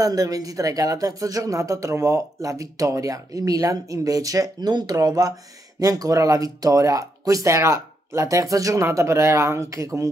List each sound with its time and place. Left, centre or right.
0.0 s speech: right
4.6 s speech: right